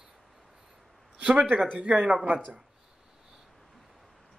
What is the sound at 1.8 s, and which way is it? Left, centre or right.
Speech, right.